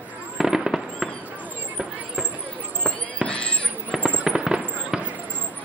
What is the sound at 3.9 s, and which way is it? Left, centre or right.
Fireworks, right.